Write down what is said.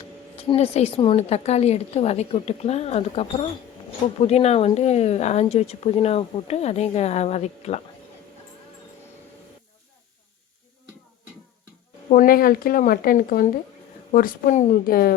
சின்ன சைஸ் 3 தக்காளி எடுத்து வதக்கி விட்டுக்கலாம். அதுக்கப்புறம் புதினா வந்து ஆஞ்சி வச்ச புதினாவை போட்டு அதையும் வதக்கிக்கலாம். 1.25 கிலோ மட்டனுக்கு வந்து 1 ஸ்பூன்.